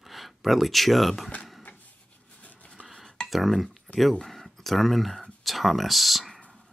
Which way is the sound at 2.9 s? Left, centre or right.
Centre.